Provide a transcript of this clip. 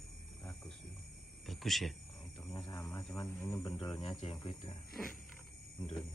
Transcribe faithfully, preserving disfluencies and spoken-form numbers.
Bagus sih. Bagus ya. Hitamnya sama, cuman ini bendolnya aja yang beda. Bendolnya.